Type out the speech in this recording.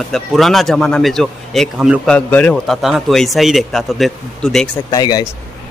मतलब पुराना ज़माना में जो एक हम लोग का घर होता था ना, तो ऐसा ही देखता था। तो देख सकता है गाइस।